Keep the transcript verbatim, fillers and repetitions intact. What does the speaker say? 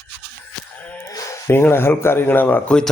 રીંગણા હલકા રીંગણામાં કોઈ.